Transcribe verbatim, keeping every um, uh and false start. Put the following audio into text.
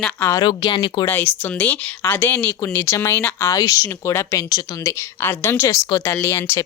ఆరోగ్యాన్ని కూడా ఇస్తుంది. అదే నీకు నిజమైన ఆయుష్ను కూడా పెంచుతుంది. అర్థం చేసుకో తల్లి అని చెప్పి.